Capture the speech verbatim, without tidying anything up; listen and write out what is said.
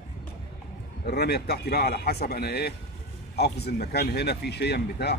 الرمية بتاعتي بقى على حسب أنا إيه حافظ المكان هنا في شيم بتاع.